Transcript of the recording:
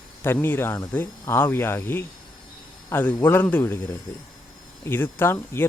தண்ணீரானது ஆவியாகி அது உலர்ந்து விடுகிறது. இதுதான்.